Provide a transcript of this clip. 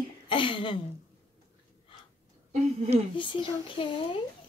Is it okay?